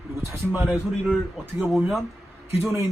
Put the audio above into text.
그리고 자신만의 소리를 어떻게 보면 기존에